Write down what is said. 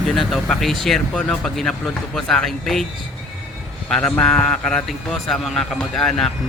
Video na to, paki-share po, no, pag in-upload ko po sa aking page para makarating po sa mga kamag-anak.